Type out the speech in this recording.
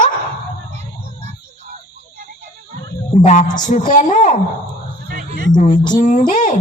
ডাকছো কেন? দই কিনবে?